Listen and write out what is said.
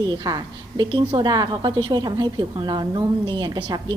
4 ค่ะเบกกิ้งโซดาเขาก็จะช่วยทำให้ผิวของเรานุ่มเนียนกระชับยิ่ง